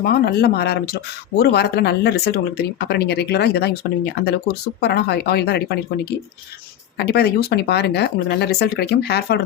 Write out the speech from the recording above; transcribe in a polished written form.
நல்லா மாற ஆரம்பிச்சிடும். ஒரு வாரத்தில் நல்ல ரிசல்ட் உங்களுக்கு தெரியும். அப்புறம் நீங்கள் ரெகுலராக இதை தான் யூஸ் பண்ணுவீங்க. அந்த அளவுக்கு ஒரு சூப்பரான ஆயில் தான் ரெடி பண்ணியிருக்கோம் இன்றைக்கி. கண்டிப்பாக இதை யூஸ் பண்ணி பாருங்கள், உங்களுக்கு நல்ல ரிசல்ட் கிடைக்கும். Hair fall.